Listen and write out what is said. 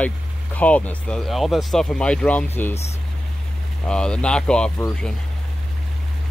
Kaldnes. All that stuff in my drums is the knockoff version.